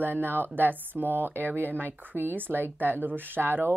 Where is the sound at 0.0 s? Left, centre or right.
Right.